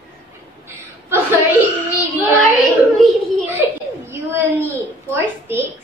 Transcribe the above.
Pouring medium. Pouring medium. You will need 4 sticks.